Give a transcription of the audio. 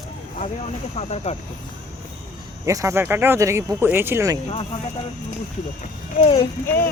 আগে অনেকে সাঁতার কাটতো। এ সাঁতার কাটা হতো, এটা কি পুকুর এ ছিল নাকি? হ্যাঁ, সাঁতার কাটার পুকুর ছিল।